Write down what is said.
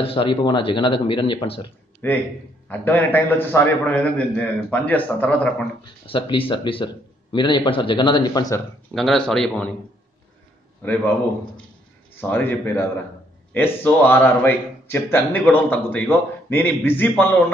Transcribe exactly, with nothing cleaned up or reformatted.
Sorry చెప్పమన్నా జగన్నాథకు మీరని చెప్పండి sir. ఏ అడ్డమైన టైంలో వచ్చి సారీ చెప్పడం ఏదైనా నేను నేను పని చేస్తాను, తర్వాత రప్పండి. Sir please sir, please sir, మీరని చెప్పండి సార్, జగన్నాథ్ అని చెప్పండి సార్, గంగరాజు సారీ చెప్పమని. రే బాబు సారీ చెప్పేరాదురా, ఎస్ఓఆర్ఆర్వై చెప్తే అన్ని గొడవలు తగ్గుతాయి. ఇగో నేను ఈ బిజీ పనిలో ఉన్న.